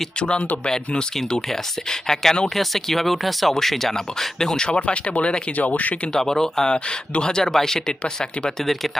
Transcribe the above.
চূড়ান্ত bad news কিন্তু উঠে আসছে। হ্যাঁ, কেন উঠে আসছে, কীভাবে উঠে আসছে অবশ্যই জানাবো। দেখুন, সবার ফার্স্টে বলে রাখি যে অবশ্যই কিন্তু আবারও 2022-এ টেট পাস চাকরি প্রার্থীদেরকে।